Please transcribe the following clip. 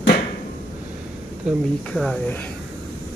Tembikai.